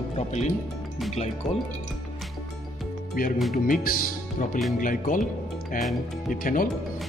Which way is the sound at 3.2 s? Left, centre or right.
Left.